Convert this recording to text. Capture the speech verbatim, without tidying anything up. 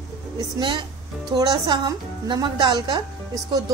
इसमें थोड़ा सा हम नमक डालकर इसको दो।